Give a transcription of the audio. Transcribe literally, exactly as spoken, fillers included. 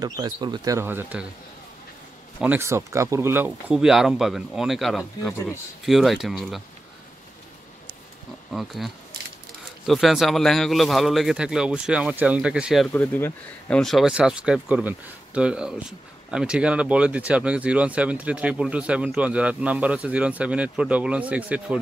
এটার প্রাইস পড়বে তেরো হাজার টাকা। অনেক সফট কাপড়গুলো, খুবই আরাম পাবেন, অনেক আরাম কাপড়গুলো, পিওর আইটেমগুলো। ওকে, তো ফ্রেন্ডস, আমার লেহেঙ্গাগুলো ভালো লেগে থাকলে অবশ্যই আমার চ্যানেলটাকে শেয়ার করে দিবেন এবং সবাই সাবস্ক্রাইব করবেন। তো আমি ঠিকানাটা বলে দিচ্ছি আপনাকে, zero one seven three triple two seven two one zero. আর নাম্বার হচ্ছে zero one seven eight four double one six eight four.